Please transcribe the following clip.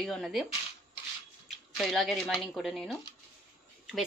ఉన్నది. సో ఇలాగే రిమైనింగ్ కూడా నేను.